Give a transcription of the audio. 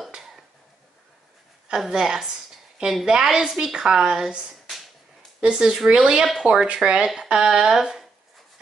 A vest. And that is because this is really a portrait of